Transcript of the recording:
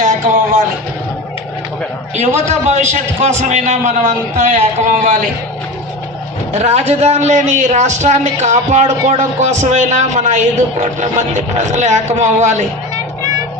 ఏకమవ్వాలి. యువత భవిష్యత్తు కోసమైనా మనమంతా ఏకమవ్వాలి. రాజధాని లేని ఈ రాష్ట్రాన్ని కాపాడుకోవడం కోసమైనా మన 5 కోట్ల మంది ప్రజలు ఏకమవ్వాలి.